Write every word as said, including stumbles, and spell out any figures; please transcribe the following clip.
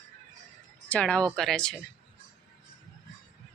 ચડાવો કરે છે.